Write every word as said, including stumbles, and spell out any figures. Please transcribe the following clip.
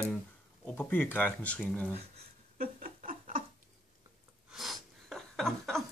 Op papier krijgt misschien.